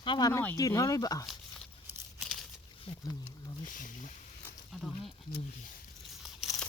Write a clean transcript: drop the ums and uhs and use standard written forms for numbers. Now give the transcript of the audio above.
ถ้าว่ามันจืดเฮาเลยบ่เอา แบบมันบ่มีผลนะ เอาดอกนี้ นี่เดียว